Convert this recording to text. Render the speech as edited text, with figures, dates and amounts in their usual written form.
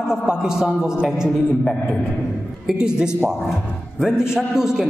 Of Pakistan was actually impacted. It is this part. When they shut those canals,